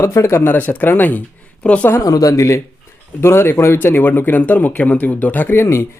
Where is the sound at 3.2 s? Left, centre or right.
Left.